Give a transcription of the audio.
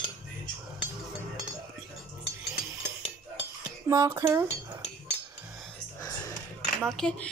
Marker. Marker.